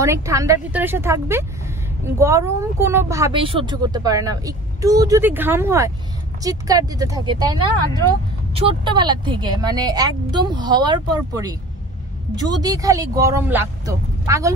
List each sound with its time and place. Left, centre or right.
0.0 s speech: centre